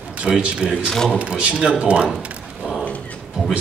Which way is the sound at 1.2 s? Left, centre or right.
Right.